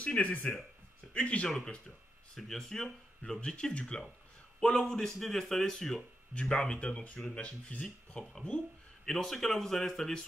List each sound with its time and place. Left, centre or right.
0.0 s speech: left
2.3 s speech: centre
8.5 s a sound: centre
9.1 s speech: centre